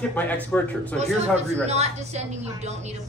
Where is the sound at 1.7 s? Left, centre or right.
Right.